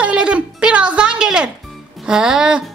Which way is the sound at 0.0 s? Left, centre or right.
Centre.